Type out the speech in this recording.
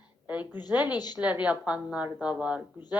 Güzel işler yapanlar da var. Güzel.